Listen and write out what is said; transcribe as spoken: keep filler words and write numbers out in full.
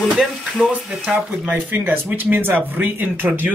Will then close the tap with my fingers, which means I've reintroduced.